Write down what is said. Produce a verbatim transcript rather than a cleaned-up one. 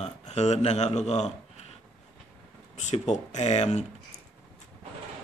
เฮิร์ตซ์นะครับ แล้วก็ สิบหก แอมป์